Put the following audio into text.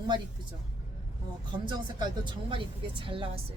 정말 이쁘죠. 검정 색깔도 정말 이쁘게 잘 나왔어요.